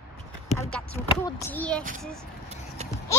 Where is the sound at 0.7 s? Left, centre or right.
Centre.